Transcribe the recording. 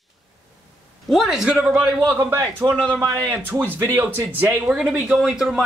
What is good, everybody? Welcome back to another My Damn Toys video. Today, we're going to be going through my